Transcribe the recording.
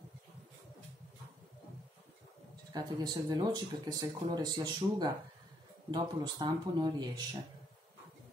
Cercate di essere veloci perché se il colore si asciuga dopo lo stampo non riesce.